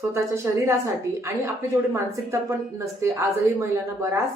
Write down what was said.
स्वतःच्या शरीरासाठी आणि आपली तेवढी मानसिकता पण नसते. आजही महिलांना बराच.